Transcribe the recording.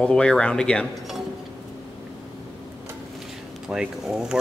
All the way around again, like all of